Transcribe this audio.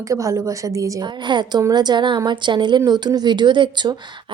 আমাকে ভালোবাসা দিয়ে যেও। আর হ্যাঁ, তোমরা যারা আমার চ্যানেলে নতুন ভিডিও দেখছো।